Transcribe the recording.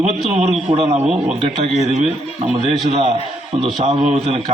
ಇವತ್ತಿನವರೆಗೂ ಕೂಡ ನಾವು ಒಗ್ಗಟ್ಟಾಗಿ ಇದ್ದೀವಿ. ನಮ್ಮ ದೇಶದ ಒಂದು ಸಾರ್ವಭೌಮತೆಯನ್ನು.